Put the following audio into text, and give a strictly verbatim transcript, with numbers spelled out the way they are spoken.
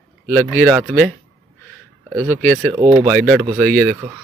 लग गई रात में। इसको कैसे, ओ भाई नट घुसा, ये देखो।